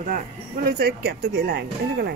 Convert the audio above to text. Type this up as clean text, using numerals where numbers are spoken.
覺得個女仔夾都幾靚，呢個靚。